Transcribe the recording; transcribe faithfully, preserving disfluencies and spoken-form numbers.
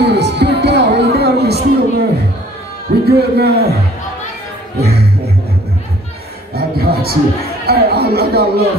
Big dog, we better still, man. We good now. I got you. Hey, I, I got love.